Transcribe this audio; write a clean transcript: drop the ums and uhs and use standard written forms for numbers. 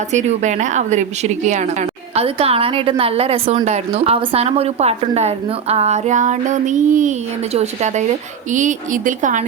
രൂപേണ അവതരിപ്പിച്ചിരിക്കുകയാണ്. അത് കാണാനായിട്ട് നല്ല രസമുണ്ടായിരുന്നു. അവസാനം ഒരു പാട്ടുണ്ടായിരുന്നു, ആരാണ് നീ എന്ന് ചോദിച്ചിട്ട്. അതായത് ഈ ഇതിൽ.